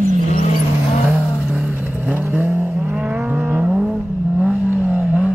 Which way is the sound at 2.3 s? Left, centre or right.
Centre.